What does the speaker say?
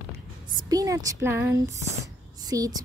Spinach plants seeds.